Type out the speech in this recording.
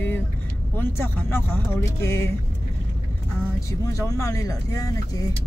Vốn cho khó nó khó hầu đi chị chỉ muốn giấu nó lên lỡ thế là chị.